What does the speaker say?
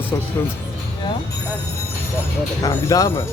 Soktun. Ha, bir daha mı?